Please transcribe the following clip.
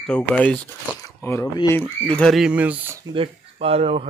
हूँ गाइस। और अभी इधर ही मीन्स देख पा रहे हो।